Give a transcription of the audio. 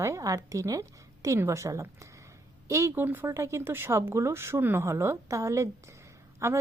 আর 3-এর 3 বসালাম। এই গুণফলটা কিন্তু সবগুলো শূন্য হলো। তাহলে আমরা